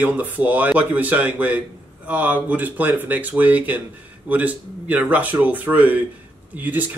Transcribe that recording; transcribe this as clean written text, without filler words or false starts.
On the fly, like you were saying, where, oh, we'll just plan it for next week and we'll just, rush it all through. You just